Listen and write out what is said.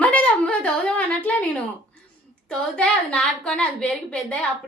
తవ్వుదాం అనట్లే నేను. తవ్వుతే అది నాటుకొని అది పెరిగి పెద్ద అప్పుడు.